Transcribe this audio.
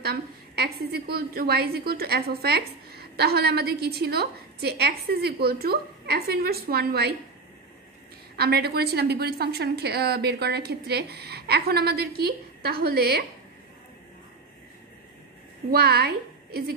X is equal to y is equal to f of x। তাহলে আমাদের কি ছিল যে x is equal to f inverse one y। আমরা এটা করেছিলাম বিপরীত ফাংশন বের করার ক্ষেত্রে। এখন আমাদের কি তাহলে y is